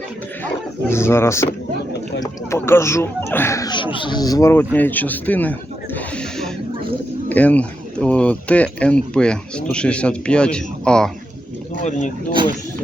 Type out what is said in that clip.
Зараз покажу, що з зворотньої частини. ТНП 165А. Вторник, дождь.